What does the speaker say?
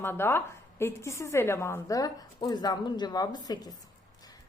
Da etkisiz elemandı. O yüzden bunun cevabı 8.